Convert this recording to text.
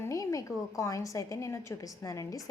మీకు కాయిన్స్ అయితే నేను చూపిస్తున్నానండి.